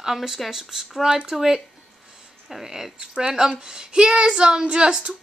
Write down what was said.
I'm just gonna subscribe to it. It's friend. Here is just.